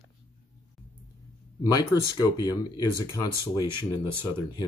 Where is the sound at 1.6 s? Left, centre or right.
Centre.